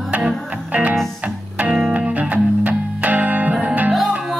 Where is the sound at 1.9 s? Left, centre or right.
Right.